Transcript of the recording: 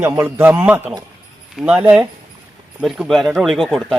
നമ്മൾ ദമ്മാക്കണം, എന്നാലേ ഇവർക്ക് ബരട ഒളിക കൊടുത്താൽ.